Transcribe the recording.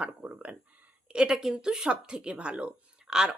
করবেন, এটা কিন্তু সব থেকে ভালো। আর